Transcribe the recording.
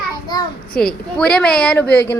ശരി. പുരമേയാൻ ഉപയോഗിക്കുന്ന.